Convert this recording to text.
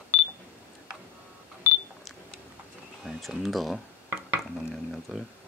좀 더 감각 영역을.